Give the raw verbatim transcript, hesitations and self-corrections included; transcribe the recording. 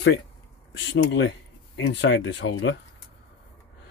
Fit snugly inside this holder.